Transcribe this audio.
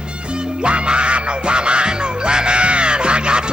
Woman, woman, woman, I got.